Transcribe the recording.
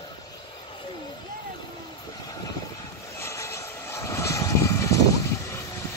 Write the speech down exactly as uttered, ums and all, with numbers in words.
(no speech)